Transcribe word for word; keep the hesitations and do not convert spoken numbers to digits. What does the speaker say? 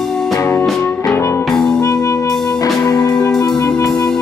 (no speech)